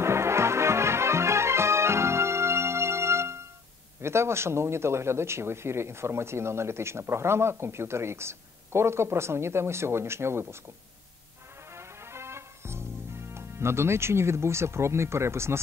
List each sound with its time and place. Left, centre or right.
0.0 s music: right
4.0 s speech: right
11.7 s music: right